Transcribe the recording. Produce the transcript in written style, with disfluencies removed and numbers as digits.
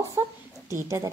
theta.